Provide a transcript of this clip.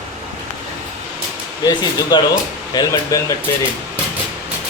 દેશી જુગાડો, હેલ્મેટ બેલ્મેટ પહેરીને.